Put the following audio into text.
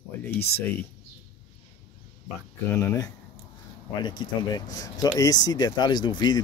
Olha isso aí. Bacana, né? Olha aqui também. Só esse detalhes do vídeo.